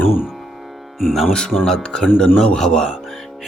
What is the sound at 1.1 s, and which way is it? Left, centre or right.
Speech, centre.